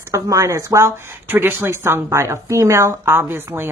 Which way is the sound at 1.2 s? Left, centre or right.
Right.